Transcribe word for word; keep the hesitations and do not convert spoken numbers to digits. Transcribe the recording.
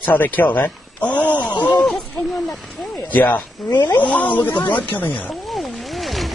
That's how they killed, eh? Oh! Just hang on that period. Yeah. Really? Oh, look at the blood coming out. Oh, no.